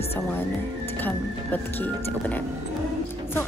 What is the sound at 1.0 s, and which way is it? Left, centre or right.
A woman's voice, centre.